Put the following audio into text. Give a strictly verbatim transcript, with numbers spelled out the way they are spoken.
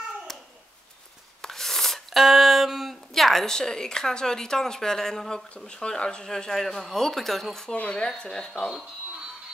Um, ja, dus uh, ik ga zo die tandarts bellen en dan hoop ik dat mijn schoonouders er zo zijn. Dan hoop ik dat ik nog voor mijn werk terecht kan.